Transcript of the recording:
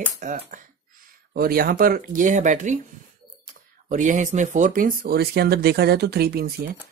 और यहाँ पर ये है बैटरी और ये है इसमें 4 पिन्स और इसके अंदर देखा जाए तो 3 पिन्स ही हैं।